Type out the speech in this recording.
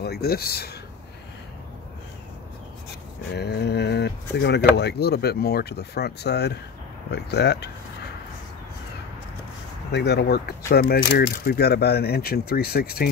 Like this. And I think I'm going to go like a little bit more to the front side, like that. I think that'll work. So I measured, we've got about an inch and 3/16.